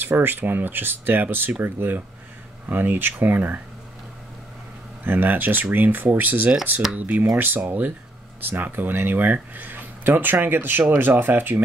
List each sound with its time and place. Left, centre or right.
0.0 s speech: right
5.0 s speech: right
7.3 s speech: right